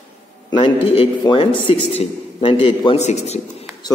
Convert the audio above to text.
98.63, 98.63. So